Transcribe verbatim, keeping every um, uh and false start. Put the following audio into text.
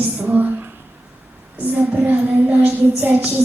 Різдво. Забрали наш дитячий.